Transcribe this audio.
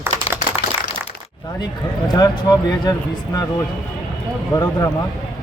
તારીખ 18/6/2020ના રોજ વડોદરામાં.